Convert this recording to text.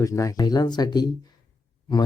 योजना महिलांसाठी.